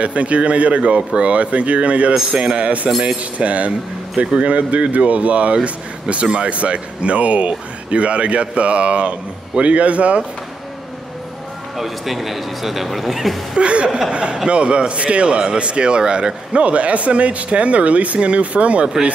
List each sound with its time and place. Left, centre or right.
0.0 s speech: right
11.7 s speech: centre
13.6 s a man's voice: right
16.6 s speech: right